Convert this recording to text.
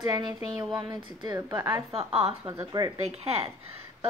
Do anything you want me to do, but I thought Oz was a great big head.